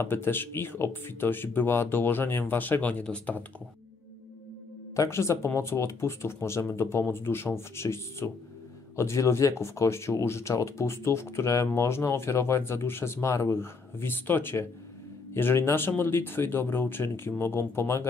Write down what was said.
Aby też ich obfitość była dołożeniem waszego niedostatku. Także za pomocą odpustów możemy dopomóc duszom w czyśćcu. Od wielu wieków Kościół użycza odpustów, które można ofiarować za dusze zmarłych. W istocie, jeżeli nasze modlitwy i dobre uczynki mogą pomagać